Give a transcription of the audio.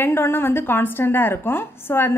ரெண்டு ஒன்றும் வந்து கான்ஸ்டண்ட்டாக இருக்கும். ஸோ அந்த